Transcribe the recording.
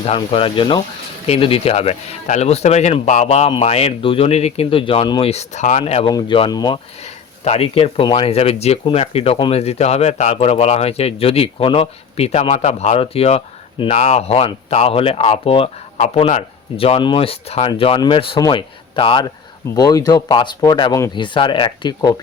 নির্ধারণ করার জন্য কিন্তু দিতে হবে। তাহলে বুঝতে পেরেছেন, বাবা মায়ের দুজনেরই কিন্তু জন্মস্থান এবং জন্ম তারিখের প্রমাণ হিসাবে যে কোনো একটি ডকুমেন্টস দিতে হবে। তারপরে বলা হয়েছে, যদি কোনো পিতামাতা ভারতীয় না হন, তাহলে আপনার জন্মস্থান, জন্মের সময় তার বৈধ পাসপোর্ট এবং ভিসার একটি কপি।